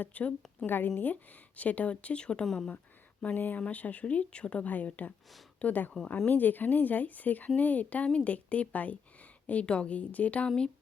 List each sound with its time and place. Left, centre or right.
0.0 s speech: left; by 2.6 s centre
3.3 s speech: left